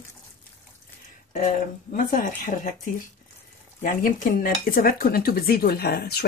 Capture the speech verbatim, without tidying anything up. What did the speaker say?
آه ما ظاهر حرها كتير، يعني يمكن إذا بدكم أنتم بتزيدوا لها شوي.